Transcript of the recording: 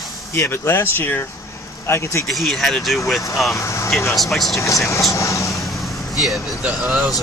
Yeah, but last year, I Can Take the Heat had to do with getting a spicy chicken sandwich. Yeah, that was.